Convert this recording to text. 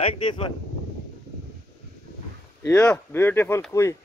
Like this one. Yeah, beautiful koi.